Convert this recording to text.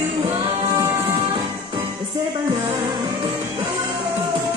Esteban.